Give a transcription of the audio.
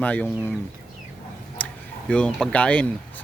Yung pagkain.